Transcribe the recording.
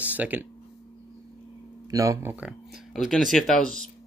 Second. No? Okay. I was gonna see if that was.